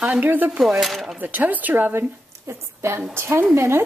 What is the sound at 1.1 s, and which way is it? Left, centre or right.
Speech, right.